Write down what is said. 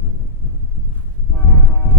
(no speech)